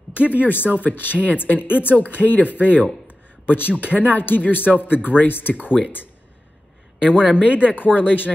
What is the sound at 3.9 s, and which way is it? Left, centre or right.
Speech, left.